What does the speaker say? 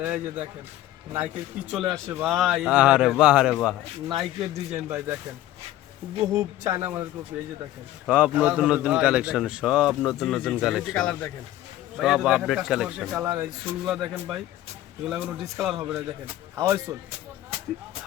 এই যে দেখেন নাইকের কি চলে আসে ভাই, এই যে দেখেন, আহারে বাহ, আরে বাহ। নাইকের ডিজাইন ভাই দেখেন, হুবহুব চায়না মালের কপি। এই যে দেখেন সব নতুন নতুন কালেকশন, সব নতুন নতুন কালেকশন। কালার দেখেন ভাই, এটা দেখেন সব update collection। Colour, এই সোলগুলো দেখেন ভাই, এগুলা কোনো ডিসকালার হবে না। দেখেন হাওয়াই সোল।